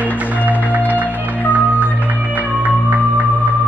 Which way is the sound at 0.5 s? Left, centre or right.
Right.